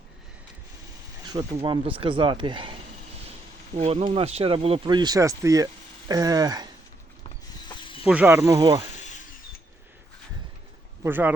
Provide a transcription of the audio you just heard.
Що там вам розказати? О, ну, у нас вчора було происшествие пожарного.